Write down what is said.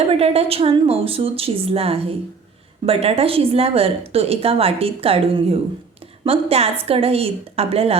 बटाटा छान मऊसूत शिजला आहे. बटाटा शिजल्यावर तो एका वाटीत काढून घेऊ. मग त्याच कढईत आपल्याला.